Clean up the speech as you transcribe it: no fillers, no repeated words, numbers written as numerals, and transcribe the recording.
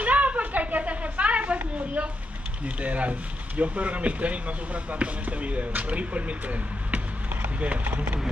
No, porque el que se repare pues murió. Literal. Yo espero que mis tenis no sufran tanto en este video. RIP por mis tenis. Así que vamos.